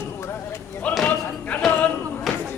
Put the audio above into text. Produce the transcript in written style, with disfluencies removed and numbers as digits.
Hormat kanan.